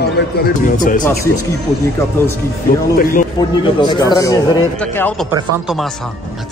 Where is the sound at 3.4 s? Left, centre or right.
Centre.